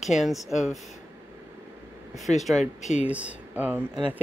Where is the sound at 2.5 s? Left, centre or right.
Left.